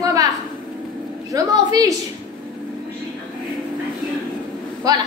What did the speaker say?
Point barre. Je m'en fiche. Voilà.